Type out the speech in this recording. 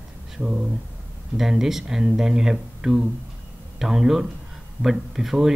So then this, and then you have to download. But before